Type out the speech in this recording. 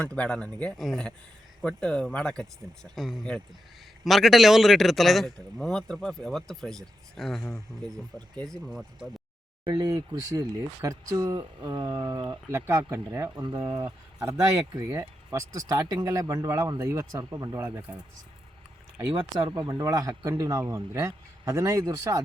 ಬೇಡ ನನಗೆ, ಕೊಟ್ಟು ಮಾಡಕ್ಕೆ ಹಚ್ತೀನಿ ಸರ್, ಹೇಳ್ತೀನಿ. ಮಾರ್ಕೆಟಲ್ಲಿ ಯಾವಾಗ ರೇಟ್ ಇರುತ್ತಲ್ಲ ಇದು? 30 ರೂಪಾಯಿ ಯಾವತ್ತು ಪ್ರೈಸ್ ಇರುತ್ತೆ. ಹಾಂ ಹಾಂ ಹಾಂ KG, per KG 30 ರೂಪಾಯಿ. ಬೆಳ್ಳುಳ್ಳಿ ಕೃಷಿಯಲ್ಲಿ ಖರ್ಚು ಲೆಕ್ಕ ಹಾಕೊಂಡ್ರೆ ಒಂದು ಅರ್ಧ ಎಕರೆಗೆ ಫಸ್ಟ್ ಸ್ಟಾರ್ಟಿಂಗಲ್ಲೇ ಬಂಡವಾಳ ಒಂದು 50,000 ರೂಪಾಯಿ ಬಂಡವಾಳ ಬೇಕಾಗುತ್ತೆ ಸರ್. 50,000 ರೂಪಾಯಿ ಬಂಡವಾಳ ಹಾಕ್ಕೊಂಡಿವಿ ನಾವು ಅಂದರೆ 15 ವರ್ಷ.